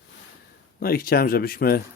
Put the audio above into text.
No i chciałem, żebyśmy